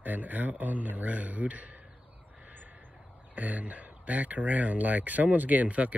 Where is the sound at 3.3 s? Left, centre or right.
Right.